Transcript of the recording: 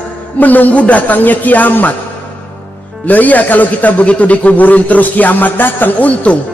Menunggu datangnya kiamat. Loh iya, kalau kita begitu dikuburin terus kiamat datang, untung.